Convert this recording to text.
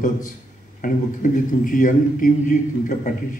आणि मुख्य म्हणजे तुमची यंग टीम जी तुमच्या पाठीशी.